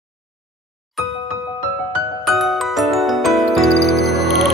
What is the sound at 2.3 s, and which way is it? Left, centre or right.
Music, centre.